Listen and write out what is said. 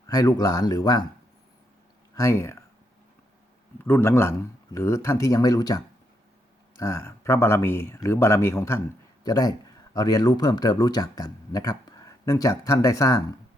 ให้ลูกหลานหรือว่า ให้ รุ่นหลังๆ หรือท่านที่ยังไม่รู้จัก พระบารมีหรือบารมีของท่านจะได้เรียนรู้เพิ่มเติมรู้จักกันนะครับ เนื่องจากท่านได้สร้าง